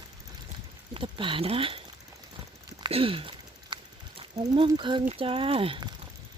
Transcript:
มีแต่ป่านะ 6 โมงครึ่งจ้า